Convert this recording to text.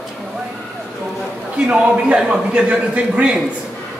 Quinoa biryani, because you're eating grains.